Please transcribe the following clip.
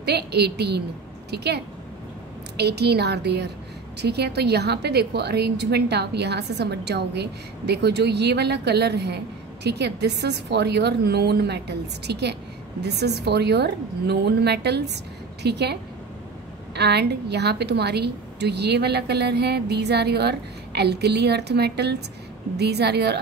18, ठीक है, 18 are there, ठीक है। तो यहाँ पे देखो अरेंजमेंट आप यहाँ से समझ जाओगे। देखो जो ये वाला कलर है, ठीक है, this is for your known metals, ठीक है, this is for your known metals, ठीक है। एंड यहाँ पे तुम्हारी जो ये वाला कलर है, these are your alkali earth metals, these are your